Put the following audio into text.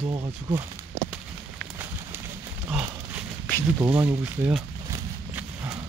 더워가지고 비도 너무 많이 오고 있어요.